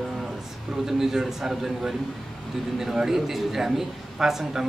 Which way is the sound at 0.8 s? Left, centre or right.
Centre.